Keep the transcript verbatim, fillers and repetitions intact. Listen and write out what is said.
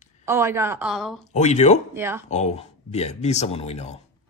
Oh, I got auto. Oh, you do? Yeah. Oh, be, be someone we know.